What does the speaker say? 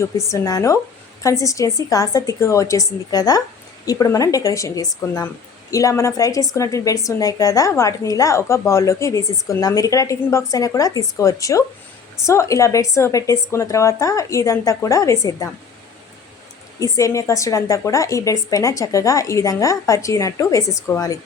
చూపిస్తున్నాను. కన్సిస్టెన్సీ కాస్త తిక్కుగా వచ్చేసింది కదా. ఇప్పుడు మనం డెకరేషన్ చేసుకుందాం. ఇలా మనం ఫ్రై చేసుకున్నటువంటి బ్రెడ్స్ ఉన్నాయి కదా, వాటిని ఇలా ఒక బౌల్లోకి వేసేసుకుందాం. మీరు ఇక్కడ టిఫిన్ బాక్స్ అయినా కూడా తీసుకోవచ్చు. సో ఇలా బ్రెడ్స్ పెట్టేసుకున్న తర్వాత ఇదంతా కూడా వేసేద్దాం. ఈ సేమియా కస్టర్డ్ అంతా కూడా ఈ బ్రెడ్స్ పైన చక్కగా ఈ విధంగా పరిచినట్టు వేసేసుకోవాలి.